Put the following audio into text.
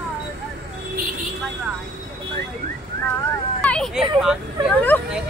Bye bye.